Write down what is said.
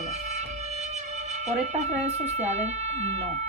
Por estas redes sociales, no.